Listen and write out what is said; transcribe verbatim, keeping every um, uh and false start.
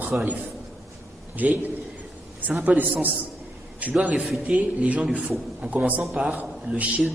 Mukhalif. Ça n'a pas de sens. Tu dois réfuter les gens du faux, en commençant par le shirk.